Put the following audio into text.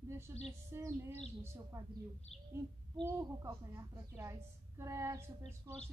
Deixa descer mesmo o seu quadril. Empurra o calcanhar para trás. Cresce o pescoço.